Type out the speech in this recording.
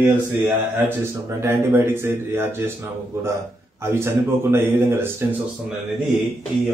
add చేసినప్పుడు, అంటే antibiotics add చేసినప్పుడు కూడా అవి చనిపోకుండా ఏ విధంగా రెసిస్టెన్స్ వస్తుంది అనేది ఈ